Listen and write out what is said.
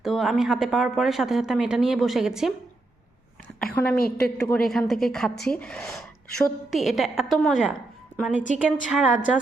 তো আমি হাতে পাওয়ার পরে সাথে সাথে আমি এটা নিয়ে বসে গেছি। এখন আমি একটু একটু করে এখান থেকে খাচ্ছি। সত্যি এটা এত মজা, মানে চিকেন ছাড়া জাস্ট।